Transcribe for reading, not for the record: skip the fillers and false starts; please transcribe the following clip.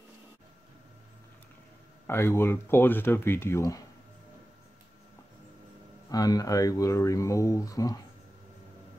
I will pause the video and I will remove.